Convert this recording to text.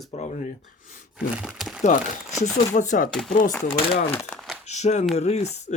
Справжній. Так, 620 просто варіант. Ще не рис.